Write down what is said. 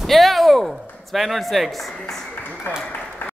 RO 206.